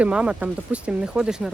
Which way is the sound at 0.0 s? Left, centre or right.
Centre.